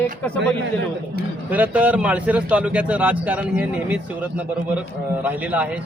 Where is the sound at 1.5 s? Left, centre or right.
Centre.